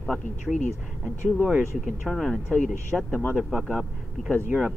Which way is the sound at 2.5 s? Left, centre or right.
Left.